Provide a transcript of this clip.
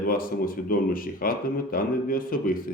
Два самоусвідомлюючих атоми та не дві особистості.